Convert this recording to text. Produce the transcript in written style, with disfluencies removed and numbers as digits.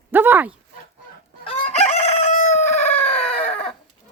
Давай!